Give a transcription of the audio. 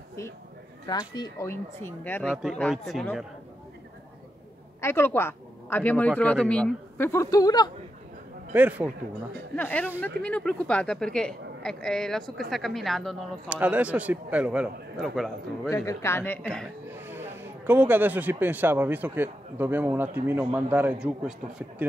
Sì, Prati Oitzinger, Prati Oitzinger. Eccolo qua, abbiamo ritrovato Min, per fortuna. Per fortuna. No, ero un attimino preoccupata perché è lassù che sta camminando, non lo so. Adesso sì, bello, bello, bello quell'altro. C'è anche il cane. Comunque adesso si pensava, visto che dobbiamo un attimino mandare giù questo fettino.